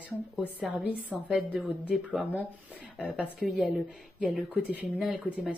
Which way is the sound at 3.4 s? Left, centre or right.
Centre.